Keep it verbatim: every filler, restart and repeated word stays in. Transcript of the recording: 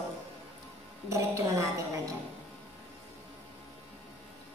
Diretso na natin lagyan.